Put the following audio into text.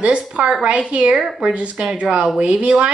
This part right here, we're just going to draw a wavy line.